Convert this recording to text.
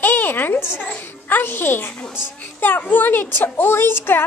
And a hand that wanted to always grab.